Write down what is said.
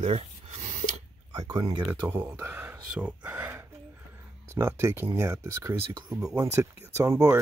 There, I couldn't get it to hold. So it's not taking yet, this crazy glue, but once it gets on board,